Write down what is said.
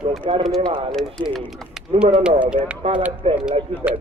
Carnevale J, numero 9 Palazzella Giuseppe.